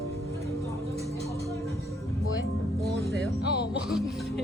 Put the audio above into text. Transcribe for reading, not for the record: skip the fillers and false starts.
뭐해? 먹어도 돼요? 어, 먹어도 돼.